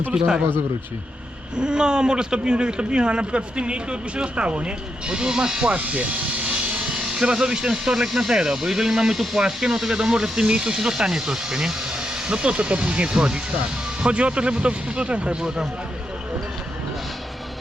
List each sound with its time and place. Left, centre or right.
0.1 s a man's voice: centre
1.5 s a man's voice: right
5.6 s music: right
7.0 s speech: centre
10.4 s a man's voice: right
15.4 s speech: centre